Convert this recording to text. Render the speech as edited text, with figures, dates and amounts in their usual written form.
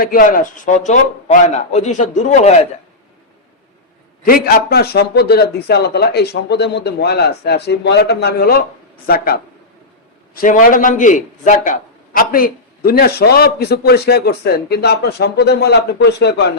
কি হয় না, সচল হয় না, ওই জিনিসটা দুর্বল হয়ে যায়। ঠিক আপনার সম্পদ যেটা দিছে আল্লাহ তাআলা, এই সম্পদের মধ্যে ময়লা আছে, আর সেই ময়লাটার নামই হলো যাকাত। সেই ময়লাটার নাম কি? যাকাত। আপনি দুনিয়ার সব কিছু পরিষ্কার করছেন, কিন্তু আপনার সম্পদের ময়লা আপনি পরিষ্কার করেন।